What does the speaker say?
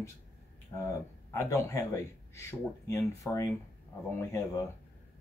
I don't have a short end frame. I've only have a